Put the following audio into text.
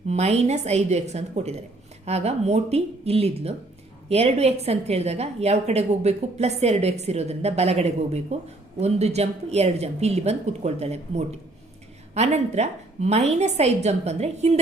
Minus 5 X ಅಂತ ಕೊಟ್ಟಿದ್ದಾರೆ. ಆಗ ಮೋಟಿ ಇಲ್ಲಿದ್ಲು. 2 ಎಕ್ಸ್ ಅಂತ ಹೇಳಿದಾಗ ಯಾವ ಕಡೆಗೆ ಹೋಗಬೇಕು? ಪ್ಲಸ್ 2 ಎಕ್ಸ್ ಇರೋದ್ರಿಂದ ಬಲಗಡೆಗೆ ಹೋಗಬೇಕು. ಒಂದು ಜಂಪ್, ಎರಡು ಜಂಪ್, ಇಲ್ಲಿ ಬಂದು ಕೂತ್ಕೊಳ್ತಾಳೆ ಮೋಟಿ. ಅನಂತರ ಮೈನಸ್ 5 ಜಂಪ್ ಅಂದರೆ ಹಿಂದೆ.